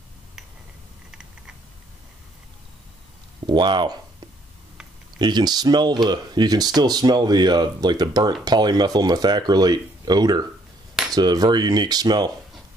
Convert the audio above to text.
Wow. You can smell the, you can still smell the like the burnt polymethyl methacrylate odor. It's a very unique smell.